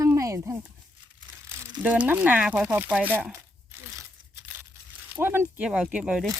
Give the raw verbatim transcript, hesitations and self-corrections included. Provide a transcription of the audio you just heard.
ทั้งในทั้ง เดินน้ำนาคอยเข้าไปแล้ว โอ้ยมันเก็บเอาเก็บเอาดิ